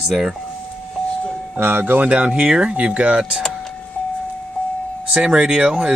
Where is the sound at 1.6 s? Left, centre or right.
Right.